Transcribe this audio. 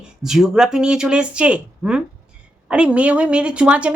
Geography নিয়ে চলে এসছে। হুম, আরে মেয়ে হয়ে মেয়েদের চুমাচামি।